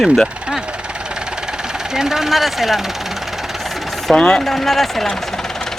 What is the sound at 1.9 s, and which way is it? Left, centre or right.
Speech, centre.